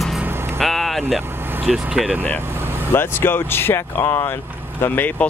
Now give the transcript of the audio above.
No, just kidding there. Let's go check on the maple.